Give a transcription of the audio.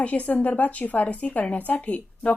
भाषेसंदर्भात शिफारसी करण्यासाठी डॉ.